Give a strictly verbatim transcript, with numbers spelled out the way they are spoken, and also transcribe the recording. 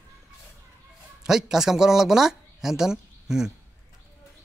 হেই, কাজ কাম করার লাগবো না, হ্যান ত্যান। হুম।